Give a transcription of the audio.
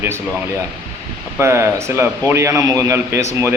அப்படின்னு சொல்லுவாங்க இல்லையா? அப்போ சில போலியான முகங்கள் பேசும்போதே.